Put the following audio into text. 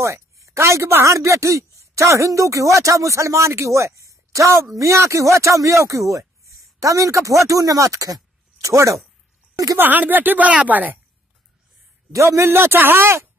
होए। काहे की बहन बेटी चाहे हिंदू की हो, चाहे मुसलमान की होए, चाहे मियाँ की हो, चाहे मियाँ की होए, तम इनका फोटो न मत छोड़ो। इनकी बहन बेटी बराबर है, जो मिलना चाहे।